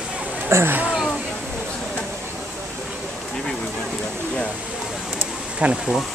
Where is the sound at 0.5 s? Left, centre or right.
Right.